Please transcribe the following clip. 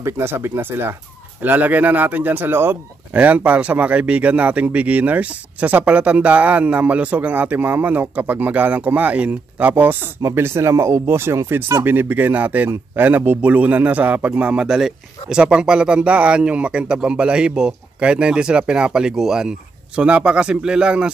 Sabik na sabik na sila. Ilalagay na natin dyan sa loob. Ayan, para sa mga kaibigan nating beginners. Isa sa palatandaan na malusog ang ating mga manok kapag maganang kumain. Tapos, mabilis nila maubos yung feeds na binibigay natin. Kaya nabubulunan na sa pagmamadali. Isa pang palatandaan, yung makintab ang balahibo kahit na hindi sila pinapaliguan. So napakasimple lang ng